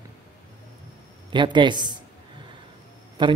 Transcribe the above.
Lihat guys.